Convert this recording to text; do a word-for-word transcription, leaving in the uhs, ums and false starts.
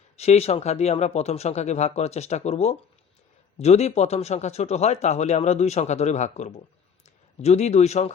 সেই সংখ্যা দিয়ে আমরা প্রথম সংখ্যাকে ভাগ করার চেষ্টা করব। যদি প্রথম সংখ্যা ছোট হয় তাহলে আমরা দুই সংখ্যা ধরে ভাগ করব। যদি দুই সংখ্যা।